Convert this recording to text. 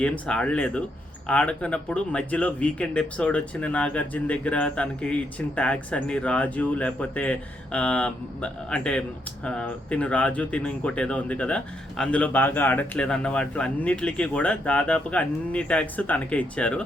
Games ఆడలేదు. ఆడకనప్పుడు మధ్యలో weekend episode వచ్చిన నాగార్జున దగ్గర తనకి ఇచ్చిన ట్యాగ్స్ అన్ని రాజు లేకపోతే అంటే తిను రాజు తిను ఇంకోటి ఏదో ఉంది కదా, అందులో బాగా ఆడట్లేదు అన్న వాటిలో అన్నిటికీ కూడా దాదాపుగా అన్ని ట్యాగ్స్ తనకే ఇచ్చారు.